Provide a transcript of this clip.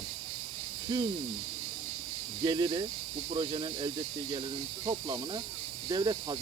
Tüm geliri, bu projenin elde ettiği gelirin toplamını devlet